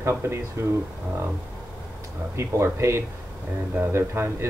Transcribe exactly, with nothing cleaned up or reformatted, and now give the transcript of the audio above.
Companies who um, uh, people are paid and uh, their time is.